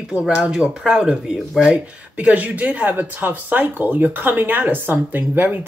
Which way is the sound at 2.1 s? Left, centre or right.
Right.